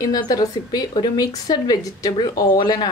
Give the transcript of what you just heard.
ഇന്നത്തെ റെസിപ്പി ഒരു mixed vegetable ഓലനാണ്.